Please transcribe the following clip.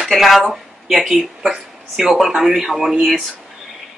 Este lado y aquí pues sigo colocando mi jabón y eso.